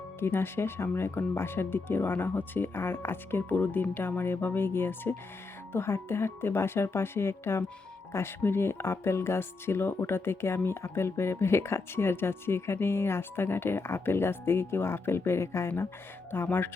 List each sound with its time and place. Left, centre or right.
0.2 s speech: left